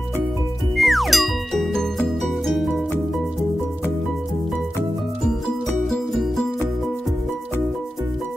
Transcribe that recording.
(no speech)